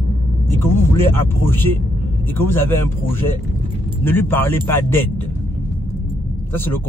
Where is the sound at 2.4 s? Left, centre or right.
Centre.